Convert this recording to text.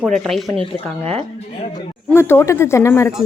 போட ட்ரை பண்ணிட்டு இருக்காங்க. உங்கள் தோட்டத்து தென்னை மரத்தில்.